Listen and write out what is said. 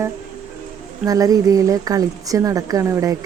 നല്ല രീതിയിൽ കളിച്ച് നടക്കുകയാണ് ഇവിടെയൊക്കെ.